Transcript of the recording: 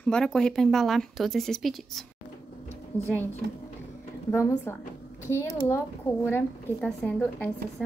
Bora correr pra embalar todos esses pedidos. Gente, vamos lá. Que loucura que tá sendo essa semana.